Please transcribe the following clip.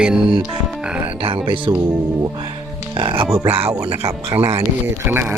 เป็น ทางไปสู่ อำเภอพร้าวนะครับ ข้างหน้านี้ข้างหน้า